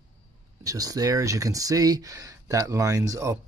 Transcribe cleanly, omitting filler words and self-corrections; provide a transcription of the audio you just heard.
Just there, as you can see, that lines up.